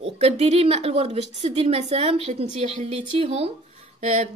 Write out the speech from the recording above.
وكديري ماء الورد باش تسدي المسام حيت نتي حليتيهم.